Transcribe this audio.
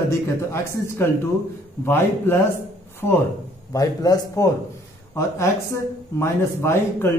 अधिक है, तो x equal to y plus 4, y plus 4 और x minus y equal।